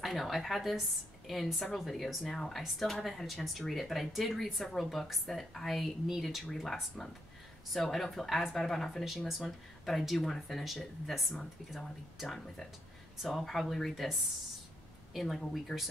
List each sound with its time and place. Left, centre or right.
0.0 s a woman's voice: centre
5.8 s speech: centre
6.4 s speech: centre
15.1 s speech: centre